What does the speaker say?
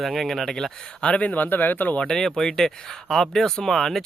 தாங்க இங்கே நடக்கல. அரவிந்த் வந்த வேகத்தில் உடனே போயிட்டு அப்படியே சும்மா அணைச்சு.